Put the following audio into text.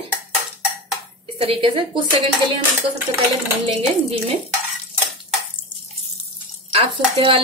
इस तरीके से कुछ सेकंड के लिए हम इसको सबसे पहले भून लेंगे घी में। आप सूखे वाले।